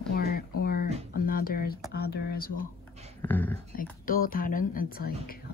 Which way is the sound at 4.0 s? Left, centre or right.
Left.